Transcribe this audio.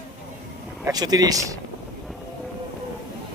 130।